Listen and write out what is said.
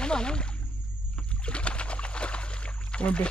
Come